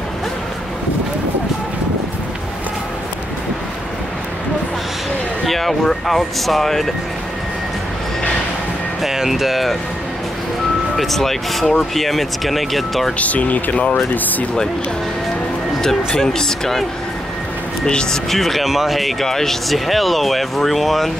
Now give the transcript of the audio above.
Yeah, we're outside and it's like 4 p.m. It's gonna get dark soon. You can already see like the pink sky. Je dis plus vraiment "hey guys", je dis "hello everyone".